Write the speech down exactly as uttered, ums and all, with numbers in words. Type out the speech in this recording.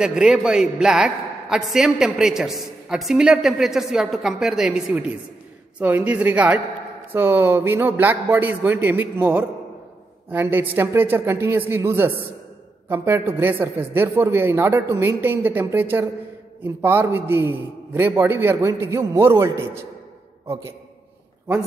The gray by black at same temperatures. At similar temperatures you have to compare the emissivities. So in this regard, so we know black body is going to emit more and its temperature continuously loses compared to gray surface. Therefore, we are, in order to maintain the temperature in par with the gray body, we are going to give more voltage. Okay. Once